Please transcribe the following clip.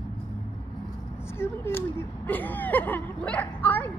Scooby-Doo. Where are you?